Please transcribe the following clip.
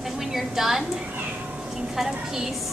And when you're done, you can cut a piece.